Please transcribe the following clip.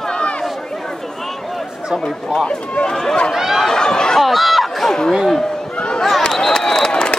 Somebody blocked. Oh. Green.